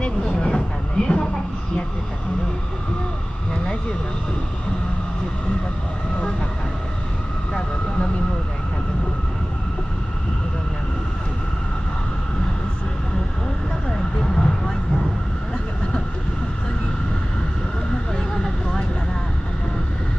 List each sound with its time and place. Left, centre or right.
0.4 s a sound: centre
13.8 s vehicle: centre
18.1 s vehicle: centre